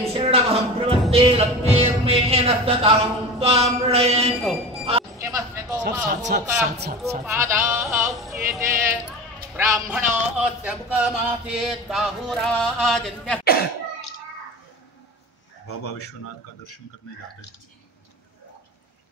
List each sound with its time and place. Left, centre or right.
0.0 s speech: centre
4.4 s speech: centre
4.8 s music: centre
6.0 s speech: right
7.2 s music: centre
13.4 s cough: left
15.6 s speech: left